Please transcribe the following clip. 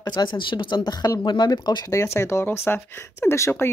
بقيت غير تنشد وتندخل، المهم ما يبقاوش حدايا تيدوروا صافي. تندير شي.